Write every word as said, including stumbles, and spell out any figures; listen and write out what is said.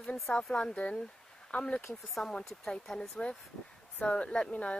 In South London, I'm looking for someone to play tennis with, so let me know.